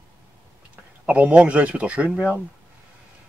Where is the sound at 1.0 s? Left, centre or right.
Right.